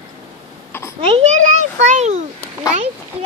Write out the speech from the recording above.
Where should I find nice?